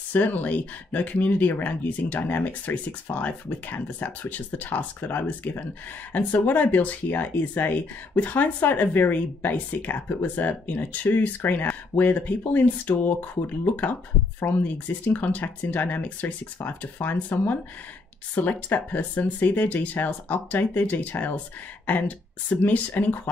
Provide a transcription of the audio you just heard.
Certainly no community around using Dynamics 365 with Canvas apps, which is the task that I was given. And so what I built here is a, with hindsight, a very basic app. It was a two screen app where the people in store could look up from the existing contacts in Dynamics 365 to find someone, select that person, see their details, update their details, and submit an inquiry.